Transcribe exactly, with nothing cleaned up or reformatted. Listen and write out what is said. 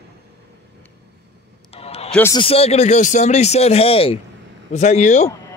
Just a second ago, somebody said, hey. Was that you?